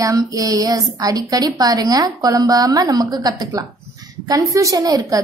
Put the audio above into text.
அடிக்கடி பாருங்க, குழம்பாம நமக்கு கத்துக்கலாம், கன்ஃபியூஷனே இருக்காது.